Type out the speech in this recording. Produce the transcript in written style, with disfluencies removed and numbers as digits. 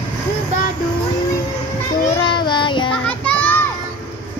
Ke Badung, Surabaya.